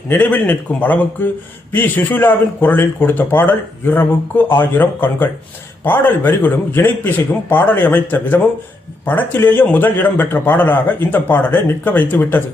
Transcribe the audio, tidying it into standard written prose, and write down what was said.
நினைவில் நிற்கும் அளவுக்கு பி. சுசீலாவின் குரலில் கொடுத்த பாடல் இரவுக்கு ஆயிரம் கண்கள். பாடல் வரிகளும் இணைப்பிசையும் பாடலை அமைத்த விதமும் படத்திலேயே முதல் இடம் பெற்ற பாடலாக இந்த பாடலை நிற்க வைத்து விட்டது.